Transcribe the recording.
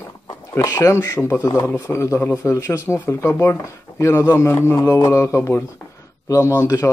Fix-xemx, u mbagħad idaħlu fil-xismu fil-cupboard, jiena dan mill-ewwel għall-cupboard. La m'għandix.